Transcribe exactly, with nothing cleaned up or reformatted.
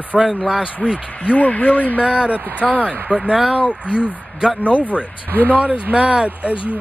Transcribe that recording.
Friend last week. You were really mad at the time, but now you've gotten over it. You're not as mad as you